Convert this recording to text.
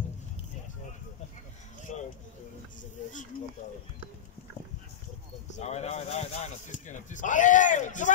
Давай, давай, давай, давай, натискай, натискай. Аре!